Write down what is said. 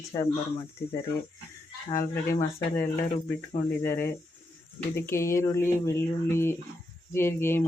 ಸಾಂಬಾರು ಮಾಡ್ತಿದ್ದಾರೆ. ಆಲ್ರೆಡಿ ಮಸಾಲೆ ಎಲ್ಲ ರುಬ್ಬಿಟ್ಕೊಂಡಿದ್ದಾರೆ. ಇದಕ್ಕೆ ಈರುಳ್ಳಿ, ಬೆಳ್ಳುಳ್ಳಿ, ಜೀರಿಗೆ.